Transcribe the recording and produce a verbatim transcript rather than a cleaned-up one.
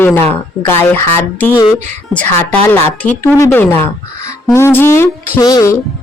না, গায়ে হাত দিয়ে ঝাঁটা লাথি তুলবে না, নিজে খেয়ে।